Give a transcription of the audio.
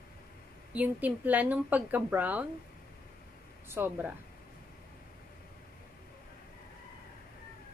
Yung timpla ng pagka-brown, sobra.